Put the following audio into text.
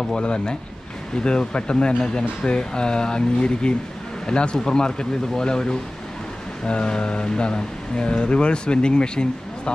പോലെ തന്നെ ഇത് പെട്ടെന്ന് തന്നെ ജനത്തെ അംഗീകരിക്കുകയും എല്ലാ സൂപ്പർ മാർക്കറ്റിലും ഇതുപോലെ ഒരു എന്താണ് reverse vending machine.